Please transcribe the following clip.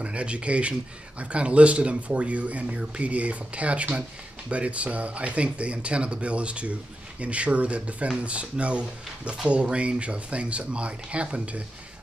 And education. I've kind of listed them for you in your PDF attachment, but it's I think the intent of the bill is to ensure that defendants know the full range of things that might happen to